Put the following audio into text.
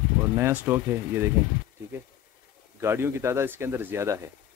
और नया स्टॉक है, ये देखें, ठीक है। गाड़ियों की तादाद इसके अंदर ज़्यादा है।